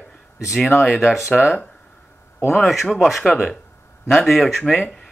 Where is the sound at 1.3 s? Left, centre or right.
Centre.